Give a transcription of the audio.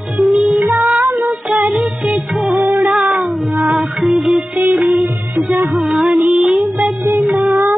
नीलाम करके छोड़ा, आखिर तेरे जहां ने बदनाम।